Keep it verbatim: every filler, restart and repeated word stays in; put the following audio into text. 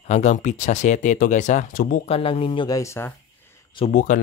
Hanggang petsa siyete ito guys ha. Subukan lang ninyo guys ha. Subukan.